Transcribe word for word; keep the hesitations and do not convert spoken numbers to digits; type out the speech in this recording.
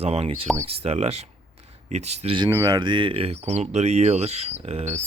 Zaman geçirmek isterler. Yetiştiricinin verdiği e, komutları iyi alır. E,